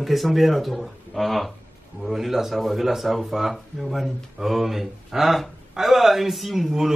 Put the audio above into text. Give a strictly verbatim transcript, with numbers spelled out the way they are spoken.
Kai san bayana to ba. Aha. Boro ni la sabu, la sabu fa. Yo bani. Oh me. Ah, aiwa M C Ngolo.